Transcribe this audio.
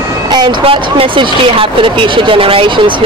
And what message do you have for the future generations?